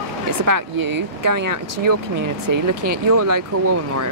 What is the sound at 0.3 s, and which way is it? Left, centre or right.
Speech, right.